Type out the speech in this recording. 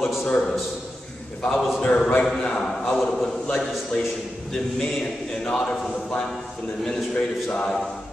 Service, if I was there right now, I would have put legislation, demand an audit from the administrative side.